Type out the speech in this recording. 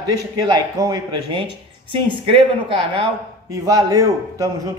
Deixa aquele likeão aí pra gente, se inscreva no canal e valeu! Tamo junto.